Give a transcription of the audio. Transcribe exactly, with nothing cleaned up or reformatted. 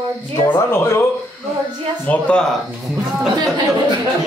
দৰা নহয় অ', মতা।